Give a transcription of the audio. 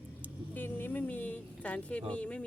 ดินนี้ไม่มีสารเคมีไม่มี